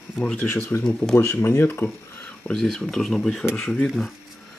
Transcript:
Может, я сейчас возьму побольше монетку. Вот здесь вот должно быть хорошо видно.